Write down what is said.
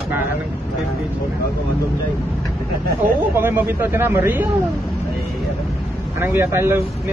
បាទអានឹងទី ក៏មកជោគជ័យ អូបងឯងមកពីតចនាម៉ារីអាហ្នឹងវាតែលើ។